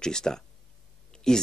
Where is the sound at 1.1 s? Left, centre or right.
Centre.